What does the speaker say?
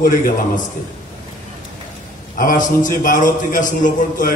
করে গেলাম আজকে। আবার শুনছি 12 থেকে 16 পর্যন্ত।